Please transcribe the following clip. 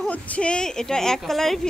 হচ্ছে এটা এক কালারের।